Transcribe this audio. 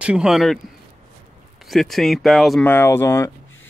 215,000 miles on it.